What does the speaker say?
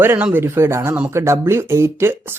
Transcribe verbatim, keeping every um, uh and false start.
ഒരെണ്ണം വെരിഫൈഡ് ആണ്. നമുക്ക് ഡബ്ല്യു എയ്റ്റ്.